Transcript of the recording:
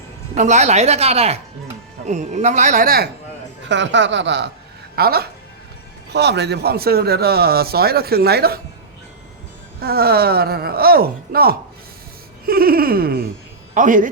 น้ำลายไหลนะกาได้ ครับ น้ำลายไหลได้ เอาละ พร้อมเลย เดี๋ยวพร้อมเสิร์ฟ เดี๋ยวซอยแล้วเครื่องในเนาะ โอ้ เนาะ เอาเห็น